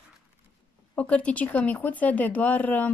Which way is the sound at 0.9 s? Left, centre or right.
Centre.